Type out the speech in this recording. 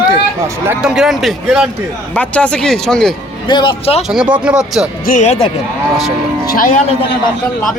মাশাআল্লাহ, একদম guarantee. Guarantee. বাচ্চা আছে কি সঙ্গে? মেয়ে বাচ্চা। সঙ্গে বকনা বাচ্চা। জি, এই দেখেন। মাশাআল্লাহ। সাইয়ালে দেখেন বাচ্চার লাভে।